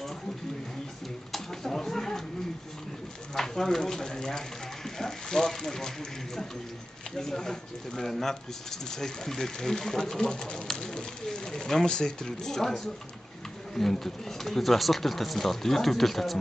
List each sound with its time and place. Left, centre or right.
1.3 s a sound: centre
3.3 s speech: centre
10.7 s bird: centre
11.2 s speech: centre